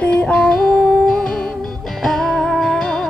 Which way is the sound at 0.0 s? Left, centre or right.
Left.